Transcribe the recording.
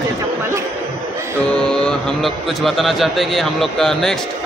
तो हम लोग कुछ बताना चाहते हैं कि हम लोग का नेक्स्ट।